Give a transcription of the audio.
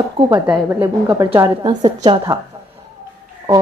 सबको पता है, मतलब उनका प्रचार इतना सच्चा था।